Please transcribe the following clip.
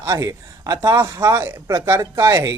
आहे. आता हा प्रकार काय आहे?